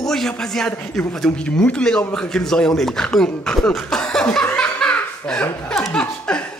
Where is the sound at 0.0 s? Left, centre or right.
Centre.